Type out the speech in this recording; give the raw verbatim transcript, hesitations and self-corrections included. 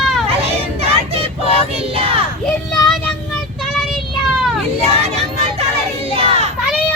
തലയും താഴ്ത്തി പോകില്ല. ഇല്ല, ഞങ്ങൾ തളരില്ല. ഇല്ല, ഞങ്ങൾ തളരില്ല. തലയും.